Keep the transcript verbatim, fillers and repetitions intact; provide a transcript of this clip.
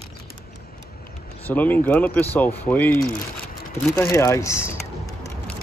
Se eu não me engano, pessoal, foi trinta reais.